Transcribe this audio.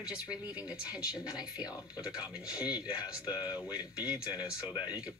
Just relieving the tension that I feel. With the calming heat, it has the weighted beads in it so that you could